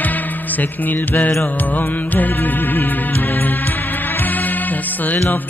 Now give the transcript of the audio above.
Seknî li beramberî me. Te silav.